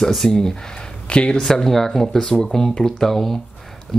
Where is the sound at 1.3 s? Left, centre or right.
Centre.